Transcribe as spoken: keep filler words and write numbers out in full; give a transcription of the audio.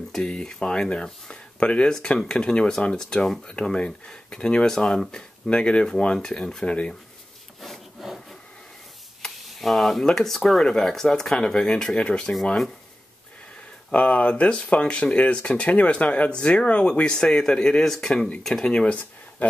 Define there. But it is con continuous on its dom domain, continuous on negative one to infinity. Uh, look at square root of x. That's kind of an inter interesting one. Uh, this function is continuous. Now at zero, we say that it is con continuous.